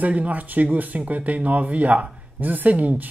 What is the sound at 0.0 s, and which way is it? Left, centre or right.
Speech, right.